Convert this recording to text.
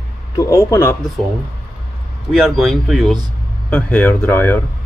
To open up the phone, we are going to use a hair dryer.